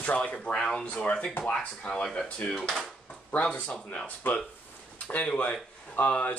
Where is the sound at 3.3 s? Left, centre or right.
Left.